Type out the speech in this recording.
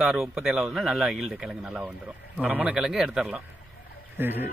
37வது நாள் நல்லா ஈல்டு கிழங்கு நல்லா வந்துடும். தரமான கிழங்கு எடுத்துடலாம். சரி.